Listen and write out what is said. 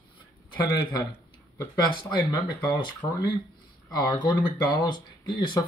10 out of 10. The best item at McDonald's currently. Go to McDonald's, get yourself